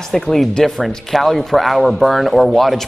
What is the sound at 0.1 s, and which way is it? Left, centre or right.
A man's voice, centre.